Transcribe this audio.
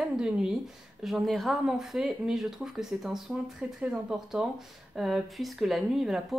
De nuit, j'en ai rarement fait, mais je trouve que c'est un soin très très important puisque la nuit, la peau